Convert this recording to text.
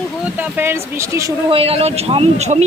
তা ফ্রেন্ডস, বৃষ্টি শুরু হয়ে গেল ঝমঝমি।